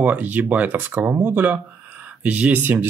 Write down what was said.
E-байтовского модуля E70.